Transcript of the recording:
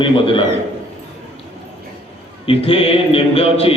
मध्ये लागले. इथे निमगावची.